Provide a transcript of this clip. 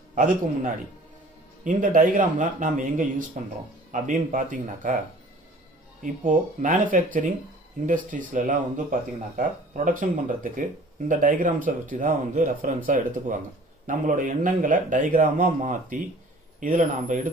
அதுக்கு முன்னாடி இந்த டயக்ராம்லாம் நாம் எங்கே யூஸ் பண்ணுறோம் அப்படின்னு பார்த்தீங்கன்னாக்கா, இப்போது மேனுஃபேக்சரிங் இண்டஸ்ட்ரீஸ்லலாம் வந்து பார்த்தீங்கன்னாக்கா ப்ரொடக்ஷன் பண்ணுறதுக்கு இந்த டயக்ராம்ஸை வச்சு தான் வந்து ரெஃபரன்ஸாக எடுத்துக்குவாங்க. நம்மளோட எண்ணங்களை டயக்ராமாக மாற்றி இதில் நாம் எடுத்து.